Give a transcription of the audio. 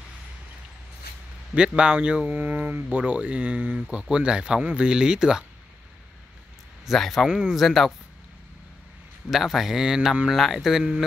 Biết bao nhiêu bộ đội của quân giải phóng vì lý tưởng giải phóng dân tộc đã phải nằm lại tên.